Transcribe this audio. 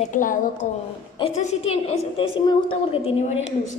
Teclado con... Este sí me gusta porque tiene varias luces.